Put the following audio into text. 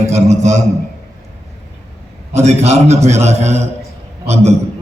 காரணத்தால் அது காரண பெயராக வந்தது.